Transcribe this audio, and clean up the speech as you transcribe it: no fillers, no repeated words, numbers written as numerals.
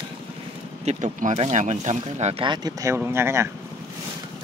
Tiếp tục mời cả nhà mình thăm cái lò cá tiếp theo luôn nha cả nhà.